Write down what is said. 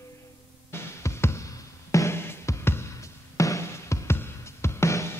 (no speech)